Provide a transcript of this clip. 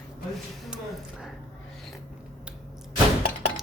Hadi çıktım ben.